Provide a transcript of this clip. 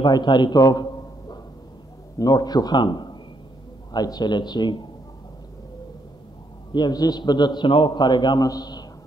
Այդ առիթով Նոր Չուխան այցելեցի եւ զիս պտտցնող բարեկամս։